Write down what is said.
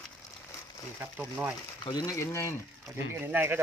นี่ครับ ต้มน้อย ข้าวเย็นยังเอ็นไงนี่ ข้าวเย็นเอ็นไงเขา